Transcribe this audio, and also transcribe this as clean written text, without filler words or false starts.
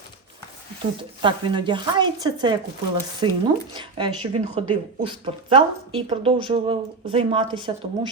Тут так він одягається, це я купила сину, щоб він ходив у спортзал і продовжував займатися, тому